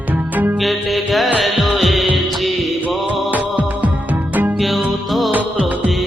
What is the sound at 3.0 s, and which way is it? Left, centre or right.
Music, right.